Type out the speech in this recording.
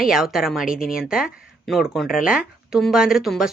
ಯಾವ ಥರ ಮಾಡಿದ್ದೀನಿ ಅಂತ ನೋಡ್ಕೊಂಡ್ರಲ್ಲ, ತುಂಬ ಅಂದರೆ ತುಂಬ.